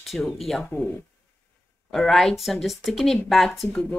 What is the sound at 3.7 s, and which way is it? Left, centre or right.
Speech, centre.